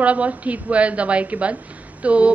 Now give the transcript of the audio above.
थोड़ा बहुत ठीक हुआ है दवाई के बाद। तो।